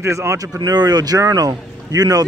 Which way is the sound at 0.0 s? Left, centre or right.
Right.